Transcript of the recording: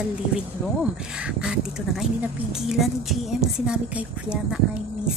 Living room. At dito na nga, hindi napigilan ni GM na sinabi kay Fyang na "I miss